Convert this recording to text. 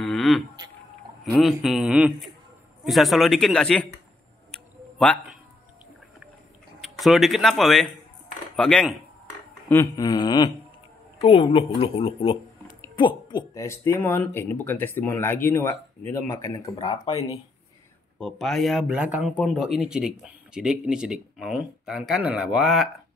Bisa solo dikit nggak sih? Wak. Solo dikit apa weh? Wak geng. Oh, loh, loh, loh, loh. Puh, puh. Testimon. Ini bukan testimon lagi nih, Wak. Ini udah makan yang keberapa ini? Pepaya belakang pondok ini cidik. Cidik, ini cidik. Mau? Tangan kanan lah, Wak.